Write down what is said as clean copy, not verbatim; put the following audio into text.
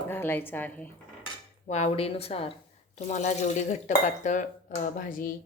घालायचं आहे. व आवडीनुसार तुम्हाला जेवढी घट्ट पातळ भाजी.